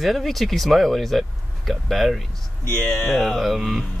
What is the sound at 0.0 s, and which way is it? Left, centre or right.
Speech, centre.